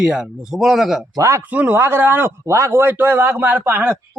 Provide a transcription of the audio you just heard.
યાર, લોસો પડો નકર. વાઘ શું વાઘ રહેવાનો, વાઘ હોય તોય વાઘ મારે પહાણ.